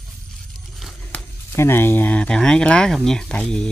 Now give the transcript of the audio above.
Cái này Tèo hái cái lá không nha, tại vì.